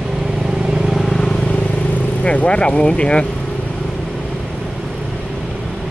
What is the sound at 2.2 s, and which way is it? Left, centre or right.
Speech, left.